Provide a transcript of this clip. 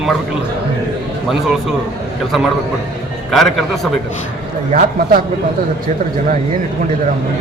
ಮಾಡ್ಬೇಕಿಲ್ಲ, ಮನಸ್ಸು ಉಳಿಸು ಕೆಲಸ ಮಾಡ್ಬೇಕು ಬಿಡು. ಕಾರ್ಯಕರ್ತರ ಸಭೆ. ಯಾಕೆ ಮತ ಹಾಕ್ಬೇಕು ಅಂತ ಕ್ಷೇತ್ರ ಜನ ಏನು ಇಟ್ಕೊಂಡಿದ್ದಾರೆ?